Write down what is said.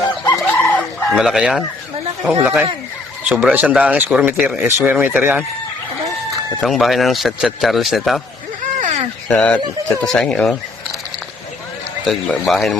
Malaki yan? Malaki Oh, malaki. Sobra 100 square meter yan. Itong bahay ng Chat Charles nito. Sa Chatasay, oh. Ito, bahay ng